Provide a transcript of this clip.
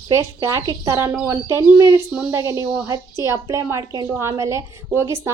Face ಪ್ಯಾಕಿಗೆ ಥರನೂ ಒಂದು 10 minutes ಮುಂದಾಗೆ ನೀವು ಹಚ್ಚಿ ಅಪ್ಲೈ ಮಾಡ್ಕೊಂಡು ಆಮೇಲೆ ಹೋಗಿ ಸ್ನಾನ.